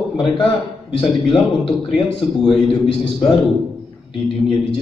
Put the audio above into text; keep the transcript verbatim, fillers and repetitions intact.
Mereka bisa dibilang untuk create sebuah ide bisnis baru di dunia digital.